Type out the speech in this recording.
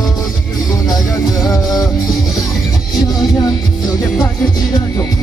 들고 나가자. 저냥 속에 빠질지라도.